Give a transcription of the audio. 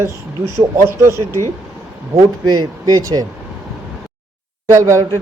288টি vote পেয়েছেন। ব্যালটের।